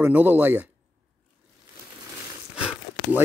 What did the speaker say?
Another layer.